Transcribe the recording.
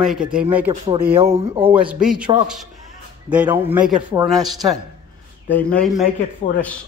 Make it. They make it for the OSB trucks. They don't make it for an S10. They may make it for this.